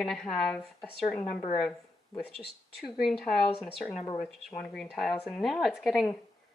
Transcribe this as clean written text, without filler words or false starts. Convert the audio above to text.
Going to have a certain number of with just two green tiles and a certain number with just one green tiles, and now it's getting